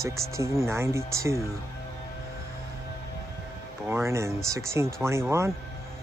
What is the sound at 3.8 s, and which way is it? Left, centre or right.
Speech, centre.